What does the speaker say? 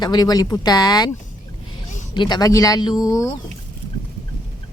Tak boleh buat liputan. Dia tak bagi lalu.